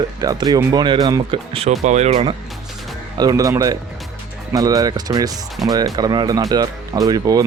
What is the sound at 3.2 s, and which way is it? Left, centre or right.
Speech, centre.